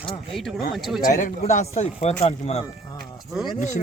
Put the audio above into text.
Wait కూడా మంచిగా వచ్చింది. డైరెక్ట్ కూడా వస్తుంది కోయటానికి మనకు. మిషన్.